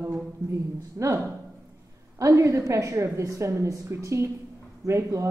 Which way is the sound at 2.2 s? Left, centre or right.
Right.